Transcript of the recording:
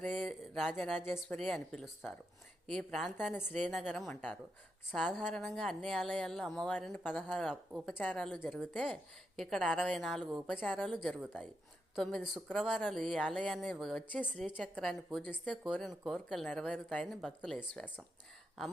రాజరాజేశ్వరి అని పిలుస్తారు. ఈ ప్రాంతాన్ని శ్రీనగరం అంటారు. సాధారణంగా అన్ని ఆలయాల్లో అమ్మవారిని 16 ఉపచారాలు జరిగితే ఇక్కడ 64 ఉపచారాలు జరుగుతాయి. 9 శుక్రవారాలు ఈ ఆలయాన్ని వచ్చి శ్రీచక్రాన్ని పూజిస్తే కోరిన కోరికలు నెరవేరుతాయని భక్తుల విశ్వాసం.